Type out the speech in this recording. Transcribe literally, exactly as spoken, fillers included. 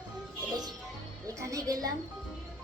দেখি, এখানে গেলাম।